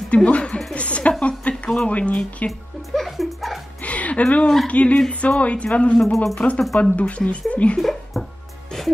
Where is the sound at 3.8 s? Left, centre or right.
Left.